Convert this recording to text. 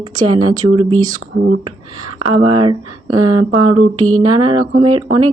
চানাচুর, biscuit, আবার পাউরুটি, নানা রকমের অনেক।